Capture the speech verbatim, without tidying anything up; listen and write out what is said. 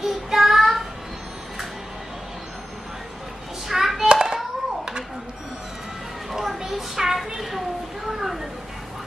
อีกดอก ชาร์จเร็ว โอ้ยไปชาร์จไม่ดูด้วย